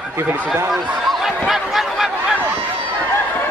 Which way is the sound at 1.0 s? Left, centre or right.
Centre.